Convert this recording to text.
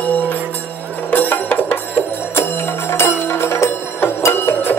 (no speech)